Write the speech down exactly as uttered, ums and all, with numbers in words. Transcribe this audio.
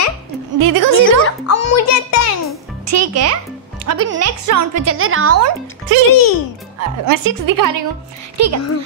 दीदी को जीरो और मुझे टेन। ठीक है, अभी नेक्स्ट राउंड पे चलते, राउंड थ्री। मैं सिक्स दिखा रही हूँ, ठीक है।